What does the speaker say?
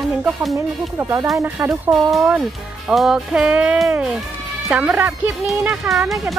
เมนต์ก็คอมเมนต์มาพูดคุยกับเราได้นะคะทุกคน โอเค สำหรับคลิปนี้นะคะแม่เกด